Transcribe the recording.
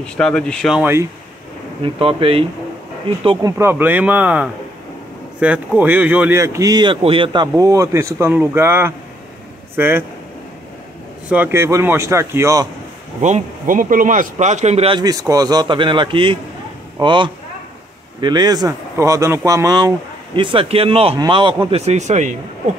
Estrada de chão aí, um top aí. E tô com um problema, certo? Correia, eu já olhei aqui, a correia tá boa, a tensão tá no lugar, certo? Só que aí vou lhe mostrar aqui, ó. Vamos pelo mais prático, a embreagem viscosa, ó, tá vendo ela aqui? Ó, beleza? Tô rodando com a mão. Isso aqui é normal acontecer isso aí.